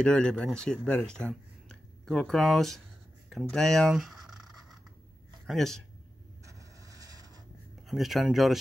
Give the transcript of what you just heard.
It earlier, but I can see it better this time. Go across, come down. I'm just trying to draw the